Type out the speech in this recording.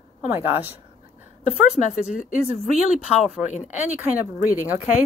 Oh my gosh. The first message is really powerful in any kind of reading, okay?